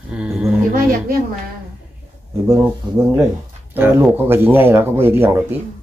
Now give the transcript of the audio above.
ไปเบิ่ง ที่ว่าอยากเลี้ยงหมา ไปเบิ่ง ไปเบิ่งเลย แต่ว่าลูกเขาก็สิใหญ่แล้ว เขาบ่อยากเลี้ยงดอกติ